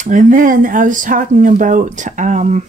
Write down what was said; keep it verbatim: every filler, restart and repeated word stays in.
And then I was talking about um,